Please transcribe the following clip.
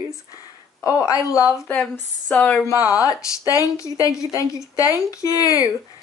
Oh, I love them so much. Thank you, thank you, thank you, thank you.